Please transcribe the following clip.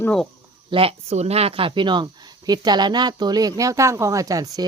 06 และ 05 ค่ะพี่น้อง พิจารณาตัวเลขแนวทางของอาจารย์เส